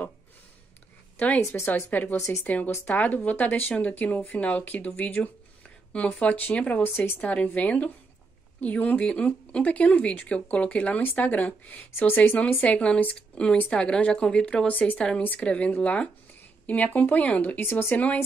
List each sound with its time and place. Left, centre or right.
1.1 s a woman's voice: left
17.6 s speech: left